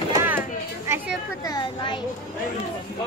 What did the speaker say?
Yeah, I should put the light.